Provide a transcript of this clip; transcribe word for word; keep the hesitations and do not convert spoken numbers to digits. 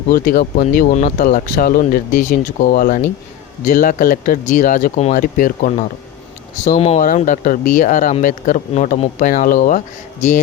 స్ఫూర్తిగా పొంది ఉన్నత లక్ష్యాలు నిర్దేశించుకోవాలని జిల్లా కలెక్టర్ జి రాజకుమారి పేర్కొన్నారు. సోమవారం డాక్టర్ బిఆర్ అంబేద్కర్ నూట ముప్పై నాలుగవ జయంతి.